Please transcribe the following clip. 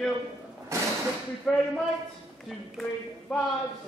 6, prepare your mites. 2, 3, 5,